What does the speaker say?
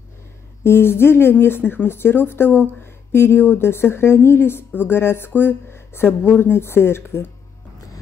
И изделия местных мастеров того периода сохранились в городской соборной церкви.